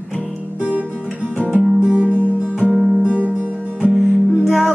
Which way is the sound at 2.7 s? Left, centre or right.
Centre.